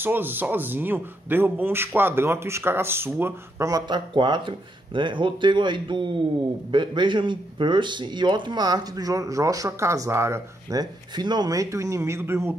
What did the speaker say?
Sozinho derrubou um esquadrão aqui, os caras sua para matar quatro, né? Roteiro aí do Benjamin Percy e ótima arte do Joshua Cassara, né? Finalmente o inimigo dos mutantes.